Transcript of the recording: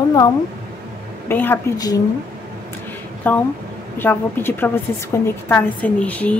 Não, bem rapidinho. Então, já vou pedir para você se conectar nessa energia.